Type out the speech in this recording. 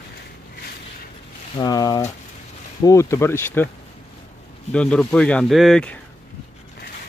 Xuddi bir ishni do'ndirib qo'ygandek.